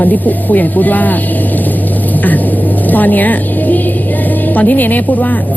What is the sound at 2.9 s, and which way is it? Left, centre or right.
A woman's voice, left.